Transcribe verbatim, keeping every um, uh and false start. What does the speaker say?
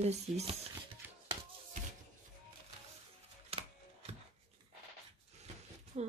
Le six.